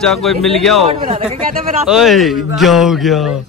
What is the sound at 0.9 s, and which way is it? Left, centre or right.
A man's voice, centre.